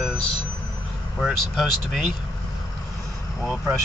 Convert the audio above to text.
Is where it's supposed to be. Oil pressure.